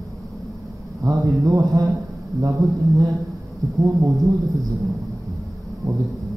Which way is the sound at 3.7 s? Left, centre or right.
Right.